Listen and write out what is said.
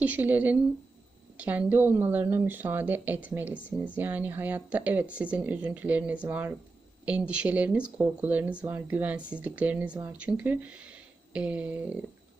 Kişilerin kendi olmalarına müsaade etmelisiniz. Yani hayatta evet sizin üzüntüleriniz var, endişeleriniz, korkularınız var, güvensizlikleriniz var. Çünkü